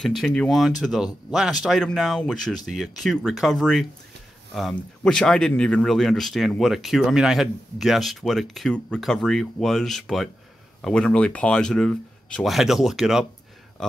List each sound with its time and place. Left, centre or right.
0.0 s speech: centre